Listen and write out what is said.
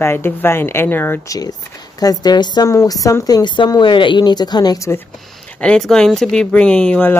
By divine energies, because there's something somewhere that you need to connect with, and it's going to be bringing you a lot.